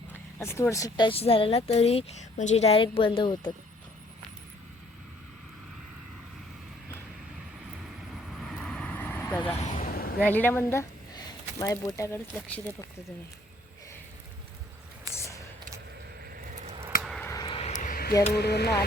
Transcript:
असं थोडंसं टच झालं ना तरी म्हणजे डायरेक्ट बंद होतं. बघा, झाली ना बंद. माझ्या बोटाकडेच लक्ष द्या फक्त तुम्ही. या रोडवर ना.